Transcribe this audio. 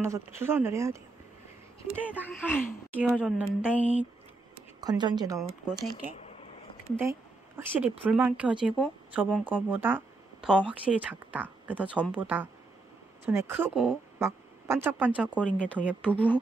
그래서 수선을 해야 돼요. 힘들다. 끼워줬는데 건전지 넣었고 3개. 근데 확실히 불만 켜지고 저번 거보다 더 확실히 작다. 그래서 전보다 전에 크고 막 반짝반짝거린 게 더 예쁘고.